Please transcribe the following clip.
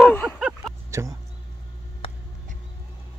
잠깐.